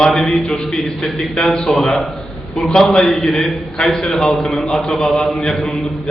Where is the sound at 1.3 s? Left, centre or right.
Centre.